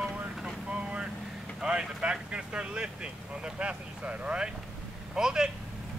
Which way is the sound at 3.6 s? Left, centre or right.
Right.